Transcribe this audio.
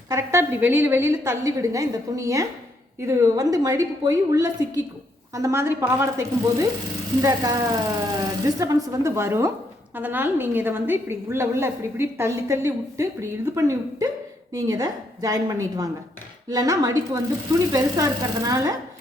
கரெக்டாக இப்படி வெளியில் வெளியில் தள்ளி விடுங்க இந்த துணியை. இது வந்து மடிப்பு போய் உள்ளே சிக்கிக்கும். அந்த மாதிரி பாவாடை தைக்கும்போது இந்த டிஸ்டர்பன்ஸ் வந்து வரும். அதனால் நீங்கள் இதை வந்து இப்படி உள்ள உள்ள இப்படி இப்படி தள்ளி தள்ளி விட்டு இப்படி இது பண்ணி விட்டு நீங்கள் இதை ஜாயின் பண்ணிட்டு வாங்க. இல்லைன்னா மடிப்பு வந்து துணி பெருசாக இருக்கிறதுனால.